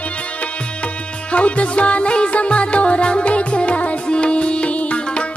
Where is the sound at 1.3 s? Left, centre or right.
Left.